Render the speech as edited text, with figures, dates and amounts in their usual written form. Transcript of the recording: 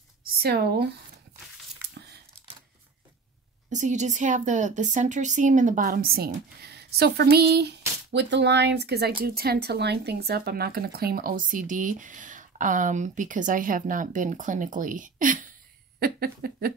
So you just have the center seam and the bottom seam. So for me, with the lines, because I do tend to line things up, I'm not going to claim OCD because I have not been clinically.